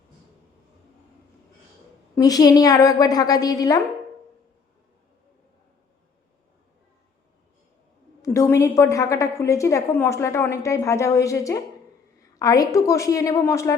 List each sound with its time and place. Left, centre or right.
2.1 s a woman's voice: centre
8.2 s a woman's voice: centre